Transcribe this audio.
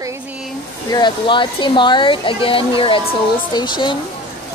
Crazy. We're at Lotte Mart again here at Seoul Station.